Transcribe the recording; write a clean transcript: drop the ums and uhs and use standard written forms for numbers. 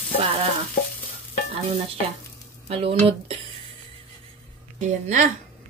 Para ano na siya, malunod. Ayan na.